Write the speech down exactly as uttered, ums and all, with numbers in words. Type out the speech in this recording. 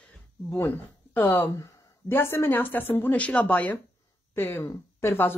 Bun. De asemenea, astea sunt bune și la baie, pe pervazul.